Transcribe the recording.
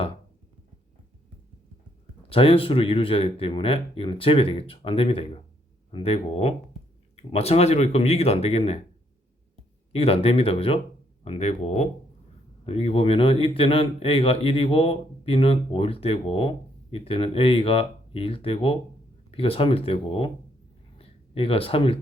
자연수로 이루어져야 되기 때문에 이거는 제외되겠죠. 안 됩니다. 이거. 안 되고 마찬가지로 그럼 여기도 안 되겠네. 여기도 안 됩니다. 그죠? 안 되고 여기 보면은 이때는 A가 1이고 B는 5일 때고 이때는 A가 2일 때고 B가 3일 때고 A가 3일.